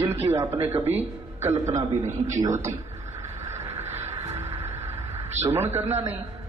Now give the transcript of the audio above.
जिनकी आपने कभी कल्पना भी नहीं की होती। सुमरण करना नहीं।